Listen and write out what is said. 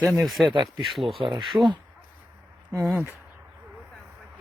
Це не все так пішло хорошо. От.